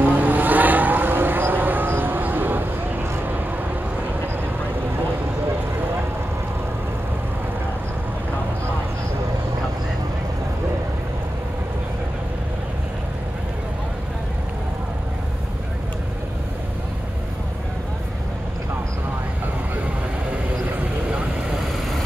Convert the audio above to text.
Carlos Sainz comes in. Carson I over.